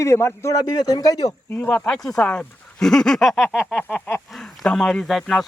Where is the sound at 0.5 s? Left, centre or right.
Left.